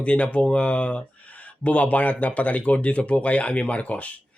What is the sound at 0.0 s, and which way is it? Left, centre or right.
A man's voice, left.